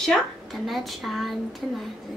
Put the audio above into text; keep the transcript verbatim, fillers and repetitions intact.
Tanacha.